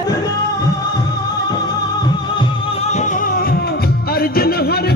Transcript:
Arjan Har.